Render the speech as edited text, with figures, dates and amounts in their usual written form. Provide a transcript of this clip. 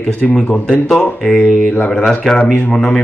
Que estoy muy contento. La verdad es que ahora mismo no me